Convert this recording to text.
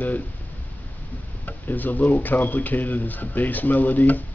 That is a little complicated is the bass melody.